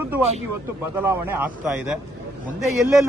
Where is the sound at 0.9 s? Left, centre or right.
Centre.